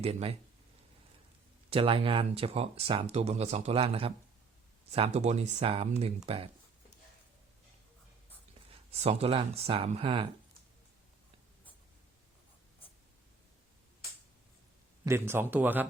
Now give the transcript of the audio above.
เด่นไหม จะรายงานเฉพาะ 3 ตัวบนกับ 2 ตัวล่างนะครับ 3 ตัวบนนี่3 1 8 2 ตัวล่าง 3 5 เด่น 2 ตัวครับ